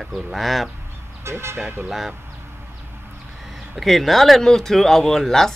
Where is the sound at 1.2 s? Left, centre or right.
Right.